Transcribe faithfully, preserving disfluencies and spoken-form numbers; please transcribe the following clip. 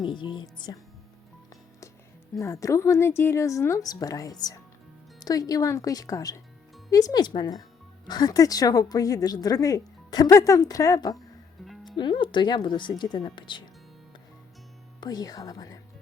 Сміюється. На другу неділю знов збираються. Той Іванко й каже: "Візьміть мене". "А ти чого поїдеш, дурний? Тебе там треба". "Ну, то я буду сидіти на печі". Поїхали вони.